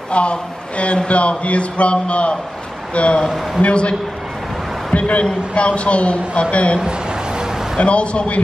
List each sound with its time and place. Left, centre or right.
0.1 s a man's voice: left
3.3 s a man's voice: centre
3.6 s speech: left
4.9 s a sound: left
5.2 s a man's voice: left
6.8 s a sound: right
7.8 s speech: left